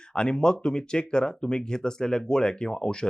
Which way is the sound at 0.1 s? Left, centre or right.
Centre.